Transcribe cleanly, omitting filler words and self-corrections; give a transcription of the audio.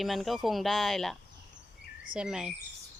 มันก็คงได้ละ ใช่ไหม